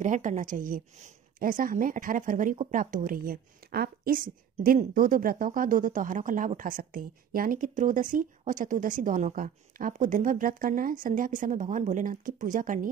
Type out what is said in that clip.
ग्रहण करना चाहिए। ऐसा हमें 18 फरवरी को प्राप्त हो रही है। आप इस दिन दो दो व्रतों का, दो दो त्योहारों का लाभ उठा सकते हैं, यानी कि त्रयोदशी और चतुर्दशी दोनों का। आपको दिन भर व्रत करना है, संध्या के समय भगवान भोलेनाथ की पूजा करनी है।